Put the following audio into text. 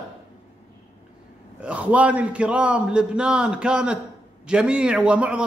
إخواني الكرام، لبنان كانت جميع ومعظم.